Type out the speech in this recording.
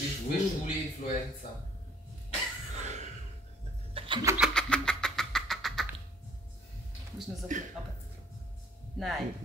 Für schwule Influencer. Musst noch so ein bisschen runter. Nein.